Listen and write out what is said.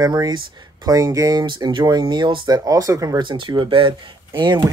Memories, playing games, enjoying meals. That also converts into a bed, and we